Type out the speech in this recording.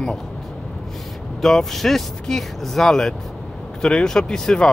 Do wszystkich zalet, które już opisywałem,